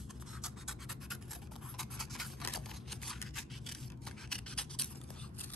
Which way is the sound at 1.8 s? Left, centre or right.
Centre.